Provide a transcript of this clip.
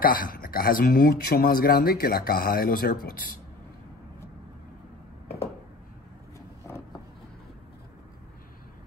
Caja. La caja es mucho más grande que la caja de los AirPods.